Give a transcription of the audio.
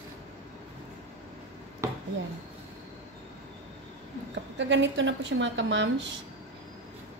Ayan. Kapag ganito na po siya mga kamams,